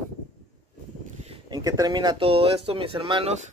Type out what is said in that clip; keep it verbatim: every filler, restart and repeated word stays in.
¿En qué termina todo esto, mis hermanos?